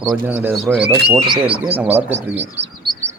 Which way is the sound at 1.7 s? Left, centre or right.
Centre.